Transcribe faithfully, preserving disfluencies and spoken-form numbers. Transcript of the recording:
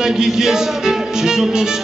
Αγγίκες, τσιτζότος.